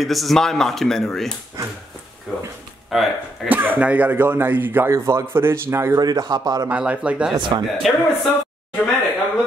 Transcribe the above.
This is my mockumentary. Cool. All right, I gotta go. Now you gotta go. Now you got your vlog footage. Now you're ready to hop out of my life like that? That's fine. Everyone's so dramatic. I'm